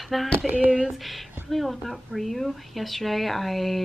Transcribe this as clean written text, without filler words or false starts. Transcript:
That is really all I've got for you. Yesterday I